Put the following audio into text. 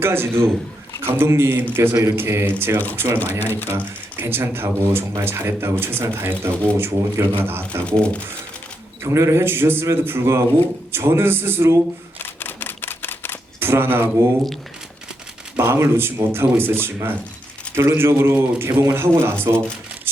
까지도 감독님께서 이렇게 제가 걱정을 많이 하니까 괜찮다고, 정말 잘했다고, 최선을 다했다고, 좋은 결과가 나왔다고 격려를 해주셨음에도 불구하고 저는 스스로 불안하고 마음을 놓지 못하고 있었지만 결론적으로 개봉을 하고 나서.